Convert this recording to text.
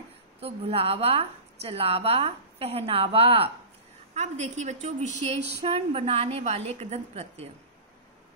तो भुलावा, चलावा, पहनावा। अब देखिए बच्चों, विशेषण बनाने वाले कृदंत प्रत्यय।